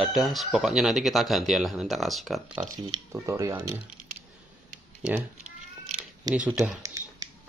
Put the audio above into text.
Ada, pokoknya nanti kita ganti lah, nanti kasih tutorialnya ya. Ini sudah.